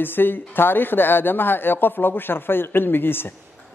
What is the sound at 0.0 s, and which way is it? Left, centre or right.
A man's voice, left.